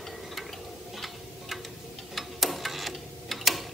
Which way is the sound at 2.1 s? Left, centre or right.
Centre.